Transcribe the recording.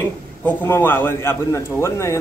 Ko kuma abin nan, to wannan.